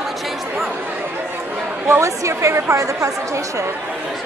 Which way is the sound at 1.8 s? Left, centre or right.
Right.